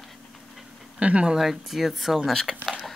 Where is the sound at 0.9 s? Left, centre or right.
Right.